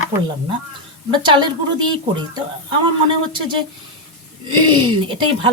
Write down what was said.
করলাম না, আমরা চালের গুঁড়ো দিয়েই করি। তো আমার মনে হচ্ছে যে এটাই ভালো।